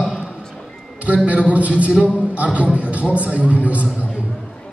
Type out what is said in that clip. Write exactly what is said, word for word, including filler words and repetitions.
თქვენ მე როგორც ვიცი რომ არ ქონიათ ხომ საიუბილეო საღამო?